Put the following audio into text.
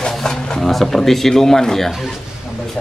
Nah, seperti siluman ya.